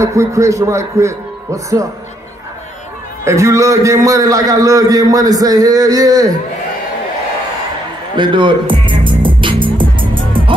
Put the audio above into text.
A quick question right quick. What's up? If you love getting money like I love getting money, say hell yeah. Let's do it.